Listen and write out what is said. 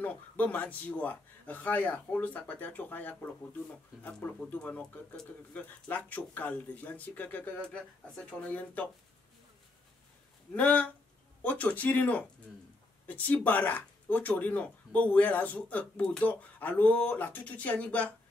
Nɔ be madzi oa, exa ya xɔlo sakpate atso xa ya kplɔ ƒodo nɔ, akplɔ ƒodo me nɔ kekekeke la tso ka le ɖevia ŋuti kekekeke ase tsɔ ne ye ŋutɔ. Ne wotso tsi ɖi nɔ, etsi baɖa wotso ɖi nɔ be wòe la zu ekpodɔ alo la tutu tsi anyigba.